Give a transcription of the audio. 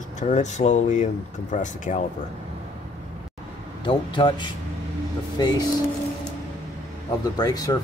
Turn it slowly and compress the caliper. Don't touch the face of the brake surface.